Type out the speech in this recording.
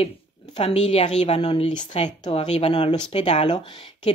Famiglie arrivano nel distretto, arrivano all'ospedale, che